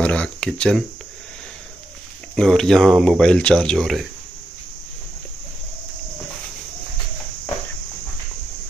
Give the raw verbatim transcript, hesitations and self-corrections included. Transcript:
हमारा किचन और यहाँ मोबाइल चार्ज हो रहे हैं।